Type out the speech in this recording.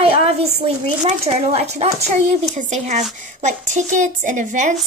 I obviously read my journal. I cannot show you because they have like tickets and events.